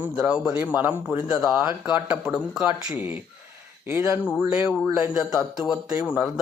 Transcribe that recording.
திரௌபதி மனம் புரிந்ததாக காட்டப்படும் காட்சி. இதன் உள்ளே உள்ள இந்த தத்துவத்தை உணர்ந்த.